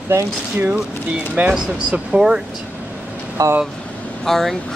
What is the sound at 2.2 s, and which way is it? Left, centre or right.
Speech, centre.